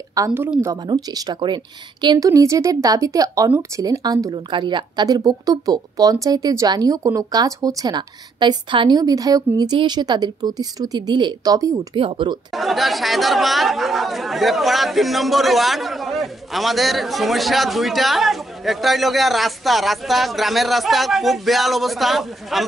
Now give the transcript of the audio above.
আন্দোলন দমানোর চেষ্টা করেন, কিন্তু নিজেদের দাবিতে অনড় ছিলেন আন্দোলনকারীরা। তাদের বক্তব্য, পঞ্চায়েতে জানিয়েও কোনো কাজ হচ্ছে না, তাই স্থানীয় বিধায়ক নিজে এসে তাদের প্রতিশ্রুতি দিলে তবেই উঠবে অবরোধ। এটা সায়দারবাদ দেবপাড়া 3 নম্বর ওয়ার্ড। আমাদের সমস্যা দুইটা, একটা হইল গিয়া রাস্তা, গ্রামের রাস্তা খুব বেহাল অবস্থা। আমরা।